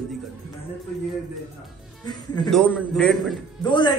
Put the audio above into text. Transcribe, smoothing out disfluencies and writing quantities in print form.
मैंने तो ये देखा 2 minute 1.5 minute. 2।